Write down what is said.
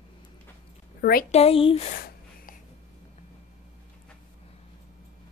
Right, guys?